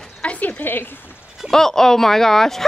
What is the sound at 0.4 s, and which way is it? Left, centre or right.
Speech, left.